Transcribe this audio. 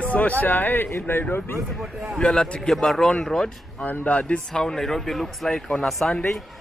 So shy in Nairobi. We are at Gaborone Road, and this is how Nairobi looks like on a Sunday.